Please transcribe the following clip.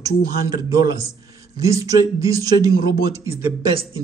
$200. This trading robot is the best in